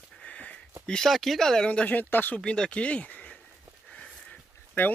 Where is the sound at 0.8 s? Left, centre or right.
Centre; by 2.4 s left.